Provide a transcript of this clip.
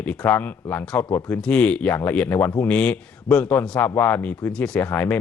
อีกครั้งหลังเข้าตรวจพื้นที่อย่างละเอียดในวันพรุ่งนี้ เบื้องต้นทราบว่ามีพื้นที่เสียหายไม่